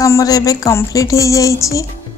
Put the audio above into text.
ଆମର ଏବେ କମ୍ପ୍ଲିଟ୍ ହେଇଯାଇଛି।